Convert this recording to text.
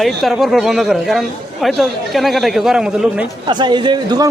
ইফতার পর পর বন্ধ করে, কারণ হয়তো কেনাকাটা কেউ করার মতো লোক নেই। আচ্ছা, এই যে দোকান।